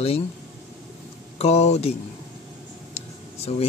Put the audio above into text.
Coding. So we